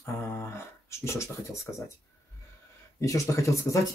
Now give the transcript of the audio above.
Еще что хотел сказать. Еще что хотел сказать.